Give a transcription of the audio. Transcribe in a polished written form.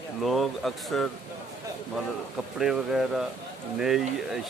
लोग अक्सर मतलब कपड़े वगैरह नई।